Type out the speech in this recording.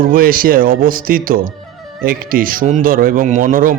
পূর্ব এশিয়ায় অবস্থিত একটি সুন্দর এবং মনোরম।